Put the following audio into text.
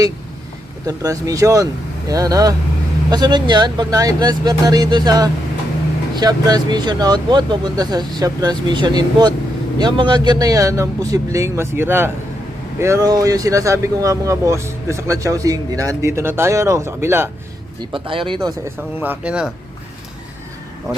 Itong transmission. Yan ha. Kasunod niyan, pag na-transfer na rito sa shaft transmission output, papunta sa shaft transmission input. Yung mga gear na yan ang posibleng masira. Pero yung sinasabi ko nga mga boss, doon sa clutch housing, dinaan dito na tayo no, sa kabila. Lipat tayo rito sa isang makina. O,